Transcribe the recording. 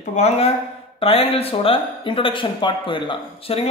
இப்போ வாங்க ட்ரையாங்கிள்ஸோட introduction part போயிடலாம், சரிங்களா?